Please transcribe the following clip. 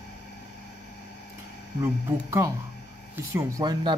Le boucan. Ici, on voit un arbre.